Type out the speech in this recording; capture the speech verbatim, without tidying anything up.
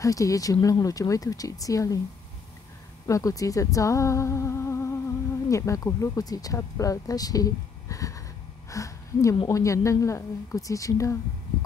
Hơi chỉ chỉ lòng lụt chỉ mới thu chị chia liền và cô chỉ rất rõ nhẹ mà cô lúc cô chỉ chắp lỡ ta chỉ nhiều mộ nhà nâng lại cô chỉ trên đó.